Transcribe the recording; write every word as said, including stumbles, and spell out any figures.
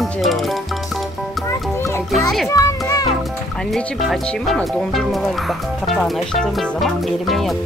Egeciğim. Anneciğim açayım ama dondurmaları bak kapağını açtığımız zaman erime yapıyor.